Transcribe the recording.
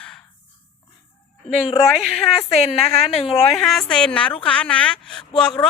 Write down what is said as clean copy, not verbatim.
105 เซนนะคะ105 เซนนะลูกค้านะ บวกล